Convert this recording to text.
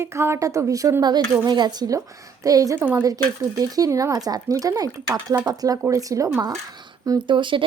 খাওয়াটা তো ভীষণভাবে জমে গেছিলো। তো এই যে তোমাদেরকে একটু দেখিয়ে নিলাম। আর চাটনিটা না একটু পাতলা পাতলা করেছিল মা, তো সেটা।